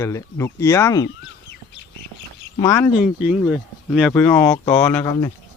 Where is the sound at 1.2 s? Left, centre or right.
Left.